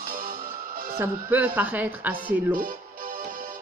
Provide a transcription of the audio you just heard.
Ça vous peut paraître assez long.